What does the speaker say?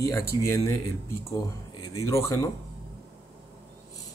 Y aquí viene el pico de hidrógeno.